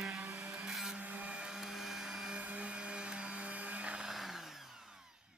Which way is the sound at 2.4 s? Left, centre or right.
Right.